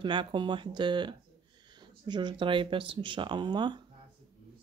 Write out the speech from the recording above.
معكم واحد جوج ضريبات ان شاء الله.